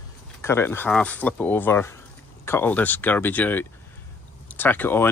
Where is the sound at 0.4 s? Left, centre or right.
Centre.